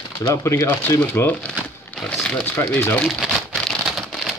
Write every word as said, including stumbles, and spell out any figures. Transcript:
Without putting it off too much more, let's, let's crack these open.